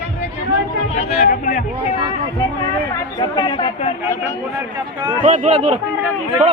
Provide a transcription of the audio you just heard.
थोडा दूर दूर थोडा.